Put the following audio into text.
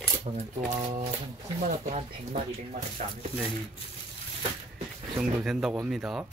그러면 또 한 통마다 또 한 100마리, 200마리 안 네, 그 정도 된다고 합니다.